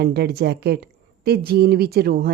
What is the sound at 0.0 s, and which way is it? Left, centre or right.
A woman's voice, right.